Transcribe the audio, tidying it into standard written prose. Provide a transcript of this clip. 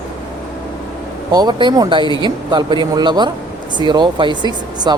Over ടൈമും ഉണ്ടായിരിക്കും. താല്പര്യമുള്ളവർ 056.